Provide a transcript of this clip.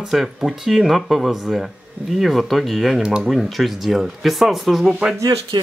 В пути на ПВЗ. И в итоге я не могу ничего сделать. Писал в службу поддержки.